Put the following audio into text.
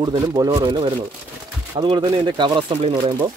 കൂടുതലും ബൊലേറോയിൽ വരുന്നത്. അതുപോലെ തന്നെ ഇതിന്റെ കവർ അസംബ്ലി എന്ന് പറയുമ്പോൾ